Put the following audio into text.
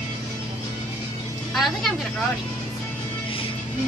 I don't think I'm gonna grow any.